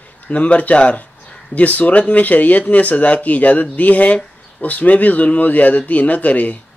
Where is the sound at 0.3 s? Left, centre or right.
Left.